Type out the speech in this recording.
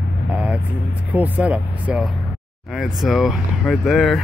It's a cool setup. So, all right, so right there.